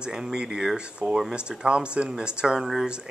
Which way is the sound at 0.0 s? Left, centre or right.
Centre.